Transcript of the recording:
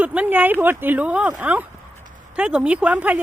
ดมันใหญ่โพดติลูก เอ้า เธอก็มีความพย